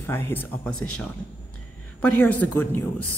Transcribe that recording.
His opposition. But here's the good news.